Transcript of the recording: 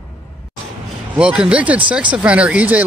Well, convicted sex offender E.J.